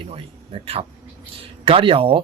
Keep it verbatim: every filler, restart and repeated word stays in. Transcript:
หน่อยนะครับ ก็เดี๋ยว